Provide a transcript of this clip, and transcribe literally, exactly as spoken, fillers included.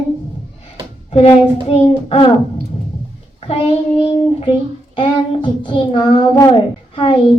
Dressing up, cleaning and kicking a ball. High.